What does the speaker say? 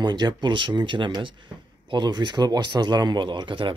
Gap bo'lishi mumkin emas. Под ofis qilib ochsangizlar ham bo'ladi. Orqa taraf.